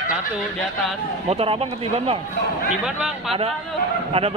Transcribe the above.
Satu di atas. Motor abang ketiban, Bang? Tiban, Bang, patah tuh. Ada.